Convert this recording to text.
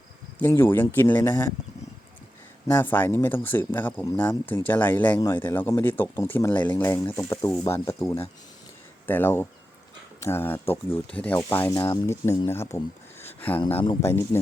ยังอยู่ยังกินเลยนะฮะ หน้าฝายนี่ไม่ต้องสืบนะครับผมน้ำถึงจะไหลแรงหน่อยแต่เราก็ไม่ได้ตกตรงที่มันไหลแรงๆนะตรงประตูบานประตูนะ แต่เรา ตกอยู่แถวๆปลายน้ำนิดนึงนะครับผม ห่างน้ำลงไปนิดนึง